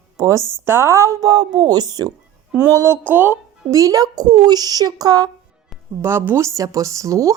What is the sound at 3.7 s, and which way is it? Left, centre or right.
A woman's voice, right.